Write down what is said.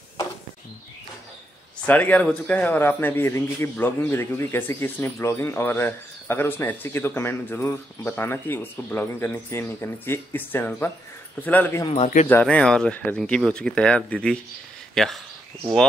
11:30 हो चुका है और आपने अभी रिंकी की ब्लॉगिंग भी देखी होगी कैसे की इसने ब्लॉगिंग, और अगर उसने अच्छी की तो कमेंट में ज़रूर बताना कि उसको ब्लॉगिंग करनी चाहिए नहीं करनी चाहिए इस चैनल पर। तो फिलहाल अभी हम मार्केट जा रहे हैं और रिंकी भी हो चुकी तैयार। दीदी या वाह।